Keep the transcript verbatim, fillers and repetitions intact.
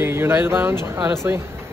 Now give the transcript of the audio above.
United Lounge, honestly.